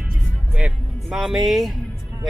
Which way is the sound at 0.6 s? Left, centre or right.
Centre.